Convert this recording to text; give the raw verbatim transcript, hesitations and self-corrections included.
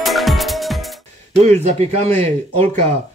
Tu już zapiekamy Olka.